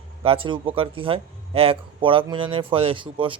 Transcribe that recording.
গাছের উপকার কী হয়? এক, পরাগ মিলনের ফলে সুস্পষ্ট।